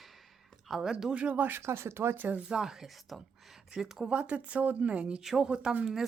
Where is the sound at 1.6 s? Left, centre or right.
Right.